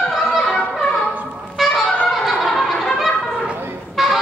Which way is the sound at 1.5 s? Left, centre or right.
Centre.